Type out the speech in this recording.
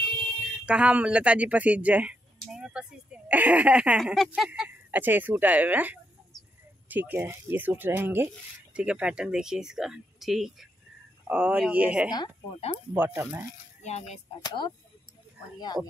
कहाँ लता जी पसीज जाए? नहीं, मैं पसीजती हूँ। अच्छा, ये सूट आए हुए हैं, ठीक है, ये सूट रहेंगे, ठीक है। पैटर्न देखिए इसका, ठीक। और ये है बॉटम है, ये आ गया इसका टॉप, और ये आ गया।